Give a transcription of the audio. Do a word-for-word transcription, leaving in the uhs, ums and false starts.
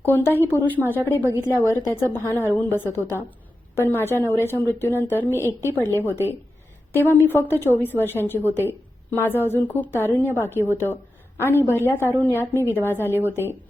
कोणताही पुरुष माझ्याकडे बघितल्यावर त्याचं भान हरवून बसत होता. पण माझ्या नवऱ्याच्या मृत्यूनंतर मी एकटी पडले होते. तेव्हा मी फक्त चोवीस वर्षांची होते. माझं अजून खूप तारुण्य बाकी होतं आणि भरल्या तारुण्यात मी विधवा झाले होते.